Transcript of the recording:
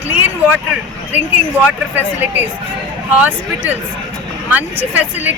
Clean water, drinking water facilities, hospitals, మంచి facility.